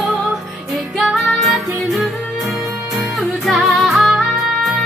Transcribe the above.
描ける。